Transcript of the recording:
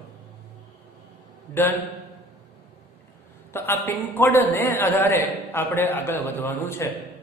Done. તો આ પિનકોડને આધારે આપણે આગળ વધવાનું છે.